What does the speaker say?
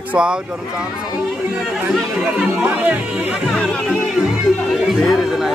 स्वागत गर्न चाहन्छौँ। धेरैजना।